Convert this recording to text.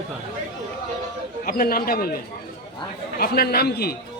আপনার নামটা বলবেন? আপনার নাম কি?